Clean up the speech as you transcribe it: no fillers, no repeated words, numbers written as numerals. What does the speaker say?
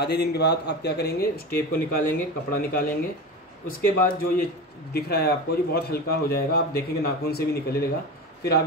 आधे दिन के बाद आप क्या करेंगे, उस टेप को निकालेंगे, कपड़ा निकालेंगे। उसके बाद जो ये दिख रहा है आपको, ये बहुत हल्का हो जाएगा, आप देखेंगे नाखून से भी निकलेगा। फिर आप।